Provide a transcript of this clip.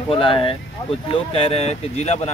खोला है। कुछ लोग कह रहे हैं कि जिला बना।